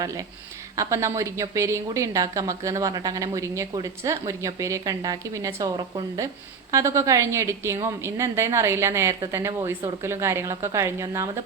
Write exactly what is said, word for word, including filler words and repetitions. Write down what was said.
അല്ലേ. അപ്പം എന്നാൽ മുരിങ്ങപ്പേരിയും കൂടി ഉണ്ടാക്കാം നമുക്ക് എന്ന് പറഞ്ഞിട്ട് അങ്ങനെ മുരിങ്ങ കുടിച്ച് മുരിങ്ങപ്പേരിയൊക്കെ ഉണ്ടാക്കി. പിന്നെ ചോറൊക്കെ ഉണ്ട്. അതൊക്കെ കഴിഞ്ഞ് എഡിറ്റിങ്ങും ഇന്ന് എന്തായെന്ന് അറിയില്ല, നേരത്തെ തന്നെ വോയിസ് കൊടുക്കലും കാര്യങ്ങളൊക്കെ കഴിഞ്ഞു. ഒന്നാമത്.